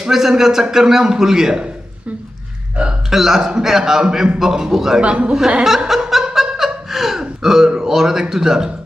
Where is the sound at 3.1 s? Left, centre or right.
Centre.